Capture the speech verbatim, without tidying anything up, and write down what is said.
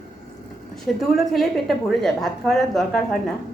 সেদ্ধগুলো খেলেই পেটটা ভরে যায়, ভাত খাওয়ার আর দরকার হয় না।